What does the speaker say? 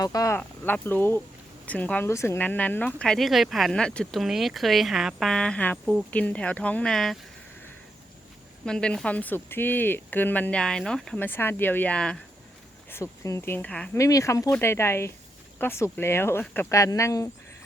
เราก็รับรู้ถึงความรู้สึกนั้นๆเนาะใครที่เคยผ่านณจุดตรงนี้เคยหาปลาหาปูกินแถวท้องนา มันเป็นความสุขที่เกินบรรยายเนาะธรรมชาติเยียวยา สุขจริงๆค่ะ ไม่มีคำพูดใด ๆ ก็สุขแล้วกับการนั่ง